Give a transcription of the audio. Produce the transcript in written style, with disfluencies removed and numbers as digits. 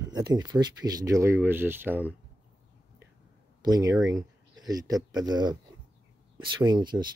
I think the first piece of jewelry was this bling earring. It's up by the swings and